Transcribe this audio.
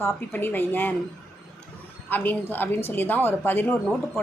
Copy பண்ணி வைங்க அப்படின்னு சொல்லி தான் ஒரு 11 நோட்டு.